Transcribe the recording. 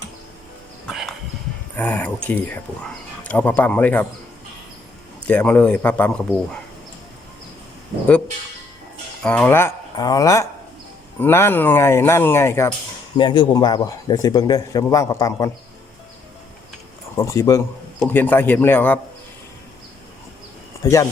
โอเคครับผมเอาผ้าปั๊มมาเลยครับ แกะมาเลยผ้าปั๊มขบู ปึ๊บ เอาละเอาละ นั่นไงนั่นไงครับแม่นคือผมว่าบ่เดี๋ยวสิเบิ่งเด้อเดี๋ยวมาว่างผ้าปั๊มก่อน ผมสีเบิ่งผมเห็นสาเหตุมาแล้วครับ พยายาม